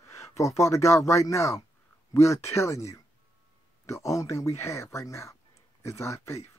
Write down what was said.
For Father God, right now, we are telling you the only thing we have right now is our faith.